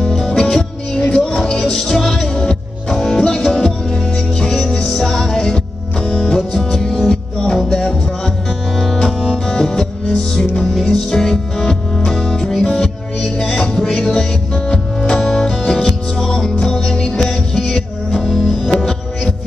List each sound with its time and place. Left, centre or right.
0.1 s music: centre
6.0 s music: left
6.3 s music: centre